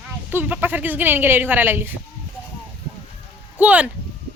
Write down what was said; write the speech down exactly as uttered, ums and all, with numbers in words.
तू पप्पासारखीच गिन्यान गेल्या करायला लागलीस. कोण?